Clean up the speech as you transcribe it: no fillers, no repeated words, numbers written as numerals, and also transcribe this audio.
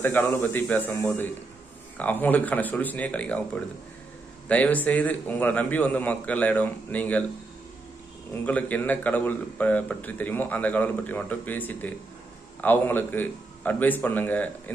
கடவுளை பற்றி பேசும்போது அவங்களுக்கான சொல்யூஷனே கிடைக்காம போயிடுது. தயவு செய்து உங்களை நம்பி வந்த மக்களிடம் நீங்கள் உங்களுக்கு என்ன கடவுள் பற்றி தெரியுமோ அந்த கடவுளை பற்றி மட்டும் பேசிட்டு அவங்களுக்கு அட்வைஸ் பண்ணுங்க.